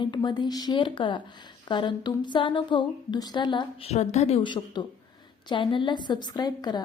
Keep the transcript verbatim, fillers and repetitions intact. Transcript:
मध्ये शेअर करा, कारण तुमचा अनुभव दुसऱ्याला श्रद्धा देऊ शकतो. चॅनलला सबस्क्राईब करा.